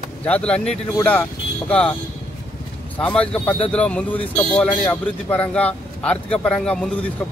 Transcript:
జాతులన్నింటిని కూడా ఒక సామాజిక పద్ధతిలో ముందుకు తీసుకుపోవాలని, అభివృద్ధి పరంగా, ఆర్థిక పరంగా ముందుకు తీసుకుపోవాలని.